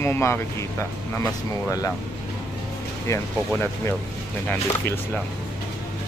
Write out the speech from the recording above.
Mo makikita na mas mura lang. Yan, coconut milk, 900 fils lang.